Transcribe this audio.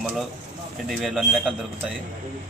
బొమ్మలు, టెడ్డీ బేర్లు అన్ని రకాలు దొరుకుతాయి.